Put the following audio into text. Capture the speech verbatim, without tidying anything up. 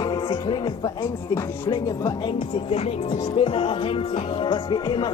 Sie klingen verängstigt, die Schlinge verengt sich, der nächste Spinner erhängt sich, was wir immer.